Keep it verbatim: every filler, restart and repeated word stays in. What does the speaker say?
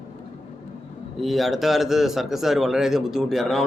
ഈ അടുത്ത കാലത്ത് സർക്കസുകാർ വളരെയധികം ബുദ്ധിമുട്ടി. എറണാകുളം.